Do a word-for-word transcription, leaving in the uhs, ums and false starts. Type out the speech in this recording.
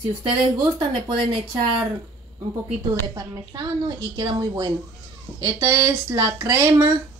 Si ustedes gustan, le pueden echar un poquito de parmesano y queda muy bueno. Esta es la crema.